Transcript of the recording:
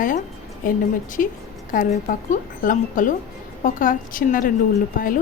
ఎండుమిర్చి, కరివేపాకు, అల్లం ముక్కలు, ఒక చిన్న 2 ఉల్లిపాయలు.